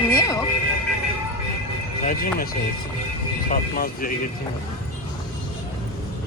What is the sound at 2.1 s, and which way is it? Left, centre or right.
Speech, left.